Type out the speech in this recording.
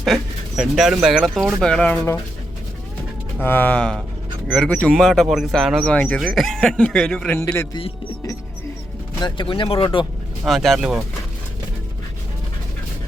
രണ്ടാളും ബഹളത്തോട് ബഹളാണല്ലോ. ആ, ഇവർക്ക് ചുമ്മാ കേട്ടോ പുറത്ത് സാധനമൊക്കെ വാങ്ങിച്ചത്. രണ്ടുപേരും ഫ്രണ്ടിലെത്തി. എന്നാ, കുഞ്ഞൻ പുറകോട്ടോ. ആ, ചാർലി പോ.